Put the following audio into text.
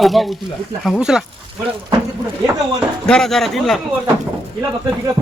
हा, उचला. धरा धरा तीनला. हिला फक्त तिकडे.